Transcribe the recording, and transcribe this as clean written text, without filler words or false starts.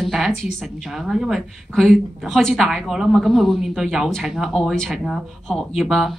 第一次成長啦，因為佢開始大個啦嘛，咁佢會面對友情啊、愛情啊、學業啊。